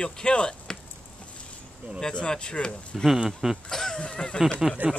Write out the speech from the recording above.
You'll kill it. That's not true.